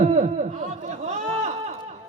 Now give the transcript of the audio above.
આવો બેહો.